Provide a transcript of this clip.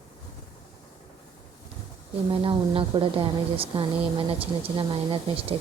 ఏమైనా ఉన్నా కూడా డ్యామేజెస్ కానీ ఏమైనా చిన్న చిన్న మైనర్ మిస్టేక్స్.